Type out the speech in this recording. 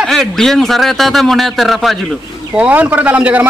Diyeng sare ta te mone te rapa julu. Phone kore do alom jagar,